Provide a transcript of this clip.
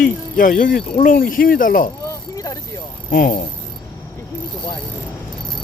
야, 여기 올라오는 힘이 달라. 우와, 힘이 다르지요? 어. 이 힘이 좋아, 이거.